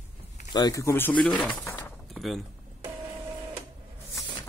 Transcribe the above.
Aí que começou a melhorar, tá vendo?